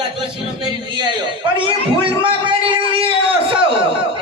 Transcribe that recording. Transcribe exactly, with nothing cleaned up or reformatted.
ડોશીનો પહેરીને વી આયો. પણ એ ભૂલમાં પહેરીને વી આવ્યો સૌ.